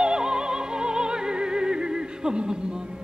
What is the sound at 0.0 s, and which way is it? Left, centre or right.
Music, right.